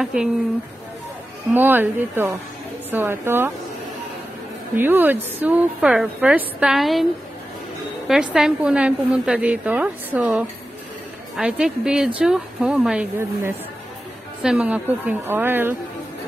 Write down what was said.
Malaking mall dito. So, ito. Huge, super. First time po namin pumunta dito. So, I take video. Oh my goodness. Sa mga cooking oil.